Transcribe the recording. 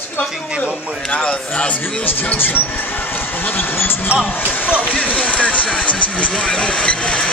King D moment. And I And here is Johnson. 11 points in the game. Can't got that shot since he was wide open.